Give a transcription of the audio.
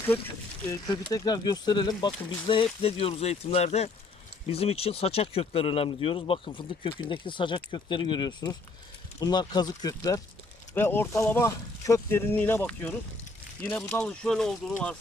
Kökü tekrar gösterelim. Bakın biz de hep ne diyoruz eğitimlerde? Bizim için saçak kökler önemli diyoruz. Bakın fındık kökündeki saçak kökleri görüyorsunuz. Bunlar kazık kökler. Ve ortalama kök derinliğine bakıyoruz. Yine bu dalın şöyle olduğunu